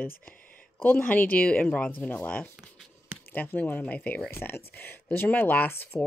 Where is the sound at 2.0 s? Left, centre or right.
Left.